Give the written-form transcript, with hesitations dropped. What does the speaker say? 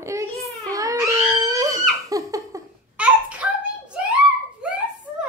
It exploded. It's coming down this way.